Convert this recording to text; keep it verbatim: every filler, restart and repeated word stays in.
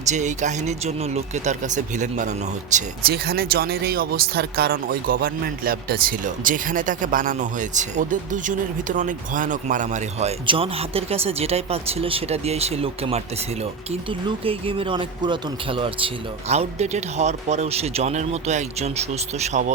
যে এই কাহিনীর জন্য লুককে তার কাছে ভিলেন বানানো হচ্ছে, যেখানে জনের এই অবস্থার কারণ ওই গভর্নমেন্ট ল্যাবটা ছিল যেখানে তাকে বানানো হয়েছে। ওদের দুজনের ভিতর অনেক ভয়ানক মারামারি হয়। জন হাতের কাছে যেটাই পাচ্ছিল সেটা দিয়েই সে লুককে মারতেছিল, কিন্তু লুক এই গেমের অনেক পুরাতন খেলোয়াড় ছিল। আউটডেটেড হওয়ার পরেও সে জনের মতো একজন সুস্থ সবল।